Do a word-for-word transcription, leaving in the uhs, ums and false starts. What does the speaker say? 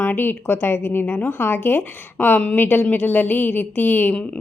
ಮಾಡಿ ಇಟ್ಕೋತಾ ಇದ್ದೀನಿ ನಾನು. ಹಾಗೆ ಮಿಡಲ್ ಮಿಡಲಲ್ಲಿ ಈ ರೀತಿ.